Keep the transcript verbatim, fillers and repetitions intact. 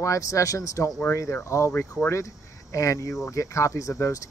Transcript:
Live sessions, don't worry, they're all recorded, and you will get copies of those to